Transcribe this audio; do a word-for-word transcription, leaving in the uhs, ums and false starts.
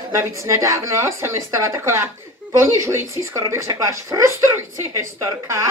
Navíc nedávno se mi stala taková ponižující, skoro bych řekla až frustrující historka.